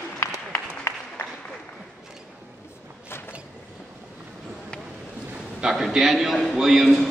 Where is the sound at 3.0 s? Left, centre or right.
Left.